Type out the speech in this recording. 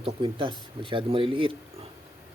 Itong kwintas, masyado maliliit.